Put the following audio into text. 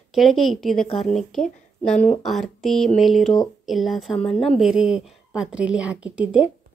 ಕೆಳಗೆ ಇಟ್ಟಿದ್ದ ಕಾರಣಕ್ಕೆ ನಾನು ಆರತಿ ಮೇಲಿರೋ ಎಲ್ಲ ಸಾಮಾನನ್ನ ಬೇರೆ ಪಾತ್ರೆಯಲ್ಲಿ ಹಾಕಿಟ್ಟಿದ್ದೆ.